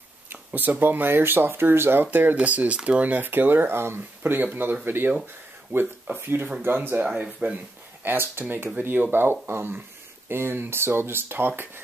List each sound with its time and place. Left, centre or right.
0.6 s speech: right
2.3 s speech: right
7.2 s speech: right
8.0 s speech: right